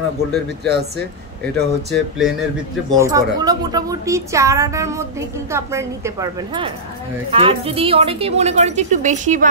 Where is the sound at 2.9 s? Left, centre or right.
Centre.